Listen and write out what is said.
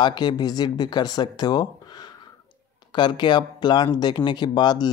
आके विजिट भी कर सकते हो। करके आप प्लांट देखने के बाद।